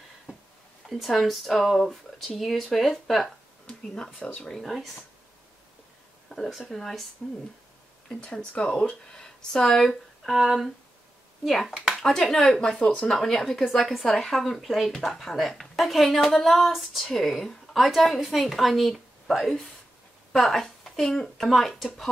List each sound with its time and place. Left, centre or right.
0.8 s speech: centre
6.2 s a sound: centre
6.7 s speech: centre
8.2 s speech: centre
12.7 s a woman's voice: centre